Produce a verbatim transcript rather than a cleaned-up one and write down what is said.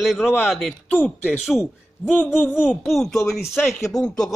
Le trovate tutte su w w w punto veniceec punto com.